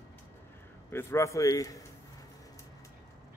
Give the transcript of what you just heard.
With roughly